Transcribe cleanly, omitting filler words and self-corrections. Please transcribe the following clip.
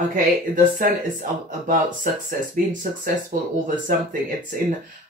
Okay, the sun is about success, being successful over something. It's in